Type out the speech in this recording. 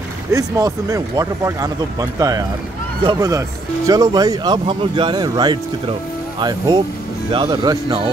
इस मौसम में वाटर पार्क आना तो बनता है यार, ज़बरदस्त। चलो भाई अब हम लोग जा रहे हैं राइड्स की तरफ। I hope ज़्यादा रश ना हो।